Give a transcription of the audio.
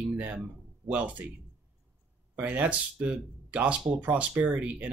Them wealthy. All right, that's the gospel of prosperity in